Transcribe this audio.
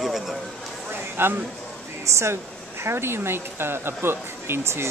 Giving them. So how do you make a book into